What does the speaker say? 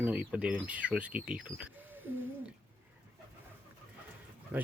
Ну і подивимось, що скільки їх тут.